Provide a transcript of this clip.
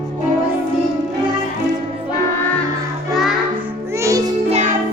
Осінь працювала, листя.